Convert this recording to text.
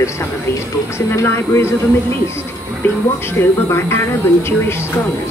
Of some of these books in the libraries of the Middle East, being watched over by Arab and Jewish scholars.